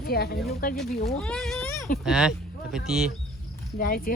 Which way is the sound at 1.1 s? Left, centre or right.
Centre.